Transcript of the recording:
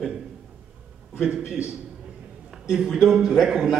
With peace if we don't recognize.